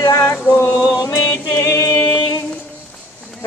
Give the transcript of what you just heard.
Come te.